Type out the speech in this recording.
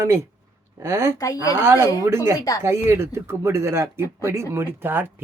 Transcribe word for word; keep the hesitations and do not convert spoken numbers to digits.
ஆ? கையெடுத்து ஆளை விடுங்க. கும்பிட்டார். கையெடுத்து கும்பிடுகிறார். இப்படி முடித்தார்.